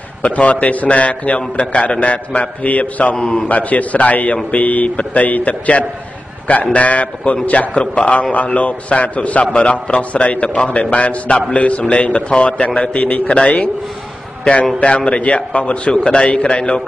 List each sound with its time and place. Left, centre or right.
0.2 s a man's voice: left
3.2 s a man's voice: centre
3.4 s a man's voice: left
7.7 s a man's voice: left
14.4 s a man's voice: left